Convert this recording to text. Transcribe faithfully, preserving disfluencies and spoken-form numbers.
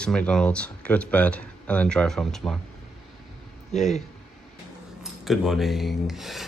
Some McDonald's, go to bed, and then drive home tomorrow. Yay. Good morning.